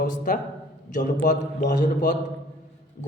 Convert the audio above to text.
ব্যবস্থা, জনপদ, মহাজনপদ।